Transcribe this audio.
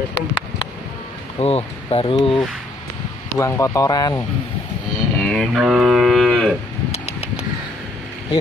Oh, baru buang kotoran.